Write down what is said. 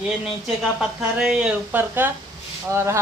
ये नीचे का पत्थर है, ये ऊपर का। और।